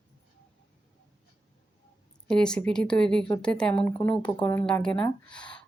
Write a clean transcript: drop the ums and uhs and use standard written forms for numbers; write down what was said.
রেসিপিটি তৈরি করতে তেমন কোনো উপকরণ লাগে না।